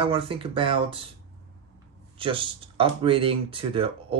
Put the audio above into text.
I want to think about just upgrading to the